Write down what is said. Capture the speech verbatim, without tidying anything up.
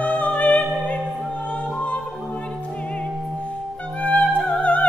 Tidings of good things.